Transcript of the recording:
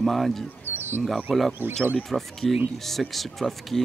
Mangi ng'akola ku child trafficking, sex trafficking.